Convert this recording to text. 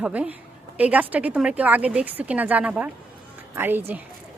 হবে। এই গাছটাকে তোমরা কেউ আগে দেখছো কিনা জানাবা। আর এই যে।